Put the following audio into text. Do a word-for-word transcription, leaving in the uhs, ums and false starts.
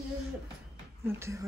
Вот его.